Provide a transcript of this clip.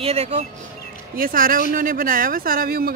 ये देखो, ये सारा उन्होंने बनाया हुआ सारा व्यू।